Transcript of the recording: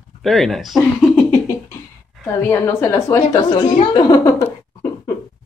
Very nice. Todavía no se la suelta solito.